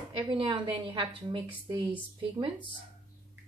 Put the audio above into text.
Every now and then you have to mix these pigments.